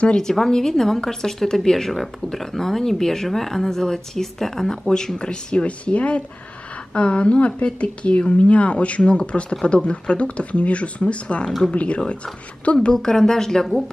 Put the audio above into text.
Смотрите, вам не видно, вам кажется, что это бежевая пудра, но она не бежевая, она золотистая, она очень красиво сияет. Но опять-таки у меня очень много просто подобных продуктов, не вижу смысла дублировать. Тут был карандаш для губ.